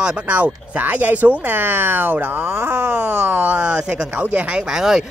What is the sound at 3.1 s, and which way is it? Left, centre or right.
Speech, right.